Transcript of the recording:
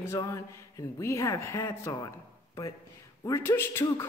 On, and we have hats on, but we're just too